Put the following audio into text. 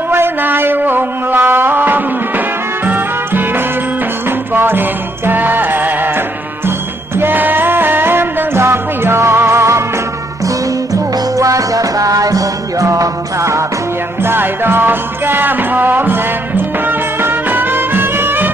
ไว้ในวงล้อม ยิ้มก็เห็นแก้ม แย้มดังดอกพยอมถึงตัวจะตายผมยอมถ้าเพียงได้ดอมแก้มหอมแห่งคุณ